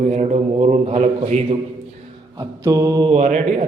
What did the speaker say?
2, 3, 4, 5, 10.5 ಅಡಿ.